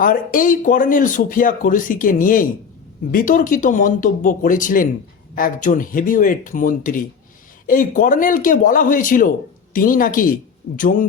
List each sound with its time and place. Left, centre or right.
0.0 s speech: left